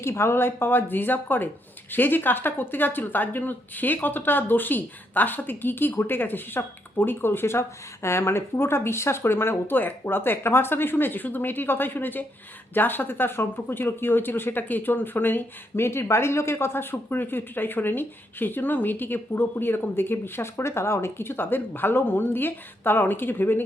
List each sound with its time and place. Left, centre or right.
0.0 s speech: left